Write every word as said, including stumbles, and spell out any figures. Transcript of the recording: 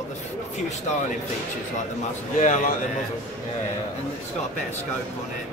The few styling features like the muzzle. Yeah, I like the muzzle. Yeah, yeah. And it's got a better scope on it.